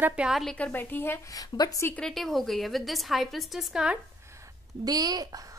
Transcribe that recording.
प्यार लेकर बैठी है, बट सीक्रेटिव हो गई है। With this High Priestess card they